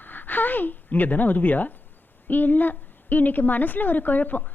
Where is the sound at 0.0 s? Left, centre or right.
Left.